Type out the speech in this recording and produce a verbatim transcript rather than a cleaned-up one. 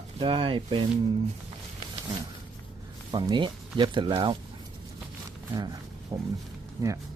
ได้เป็น ฝั่งนี้เย็บเสร็จแล้ว ผมเนี่ย